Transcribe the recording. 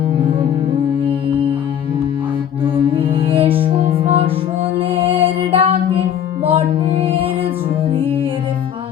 ভূমি। তুমি এসো ফসলের ডাকে, বটের ঝুড়ির।